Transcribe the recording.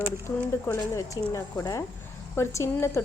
ஒரு துண்டு கொண்டு வந்து வச்சிங்கன்னா கூட ஒரு சின்ன.